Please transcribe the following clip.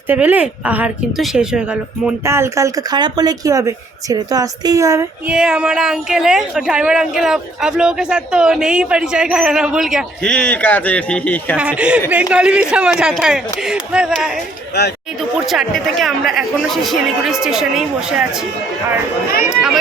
দেখতে পেলে পাহাড় কিন্তু শেষ হয়ে গেল। মনটা হালকা হালকা খারাপ হলে কি হবে, ছেড়ে তো আসতেই হবে। ये हमारा अंकल है और ड्राइवर अंकल, आप लोगों के साथ तो नहीं परिचय कराना भूल गया। ঠিক আছে, ঠিক আছে। बंगाली भी समझ आता है। Bye bye. এই দুপুর 4টে থেকে আমরা এখনও সেই শিলিগুড়ি স্টেশনেই বসে আছি। আর।